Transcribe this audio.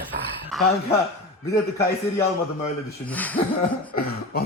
Kanka bir de Kayseri'yi almadım öyle düşünün.